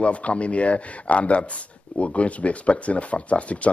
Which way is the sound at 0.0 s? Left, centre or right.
Left.